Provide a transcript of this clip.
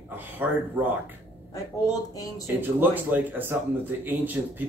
A hard rock. An old ancient It looks like something that the ancient people.